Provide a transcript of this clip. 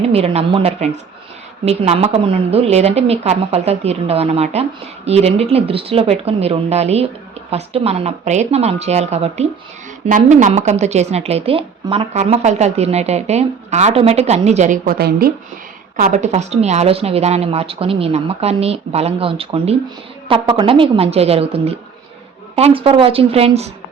మీరు నమ్ముండరు ఫ్రెండ్స్. మీకు నమ్మకం ఉండదు, లేదంటే మీ కర్మ ఫలితాలు తీరుండవు అన్నమాట. ఈ రెండింటిని దృష్టిలో పెట్టుకొని మీరు ఉండాలి. ఫస్ట్ మన ప్రయత్నం మనం చేయాలి కాబట్టి నమ్మి నమ్మకంతో చేసినట్లయితే మన కర్మ ఫలితాలు తీరినట్లయితే ఆటోమేటిక్గా అన్నీ జరిగిపోతాయండి. కాబట్టి ఫస్ట్ మీ ఆలోచన విధానాన్ని మార్చుకొని మీ నమ్మకాన్ని బలంగా ఉంచుకోండి. తప్పకుండా మీకు మంచిగా జరుగుతుంది. Thanks for watching friends.